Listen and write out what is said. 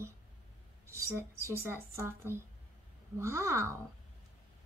She said softly, "Wow."